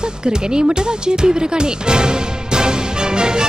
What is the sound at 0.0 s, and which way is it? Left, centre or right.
A man's voice, right.